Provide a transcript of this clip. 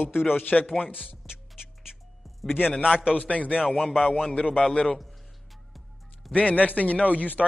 Through those checkpoints, begin to knock those things down one by one, little by little. Then next thing you know, you start